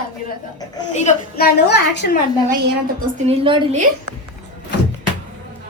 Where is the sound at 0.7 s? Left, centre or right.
Centre.